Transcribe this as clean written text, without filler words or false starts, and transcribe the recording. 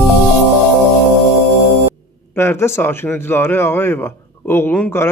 Bərdə sakini Dilarə Ağayeva oğlunun qara.